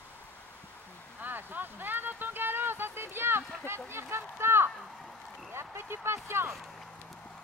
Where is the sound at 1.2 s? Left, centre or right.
Right.